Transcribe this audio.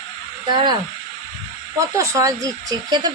দাঁড়াও, কত সস দিচ্ছে খেতে।